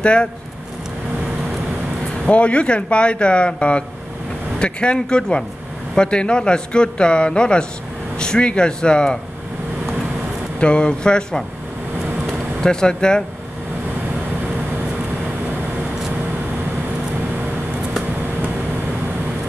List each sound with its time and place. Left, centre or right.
0.0 s speech: left
2.2 s a man's voice: left
10.6 s a man's voice: centre
12.6 s a man's voice: centre